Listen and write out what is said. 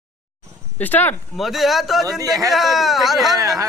Start. Modi है तो जिंदगी है, हर हर।